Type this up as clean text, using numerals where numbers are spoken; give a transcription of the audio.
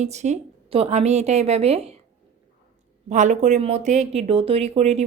নিচ্ছি। তো আমি এটা এভাবে ভালো করে মতে একটি ডো তৈরি করে নিব।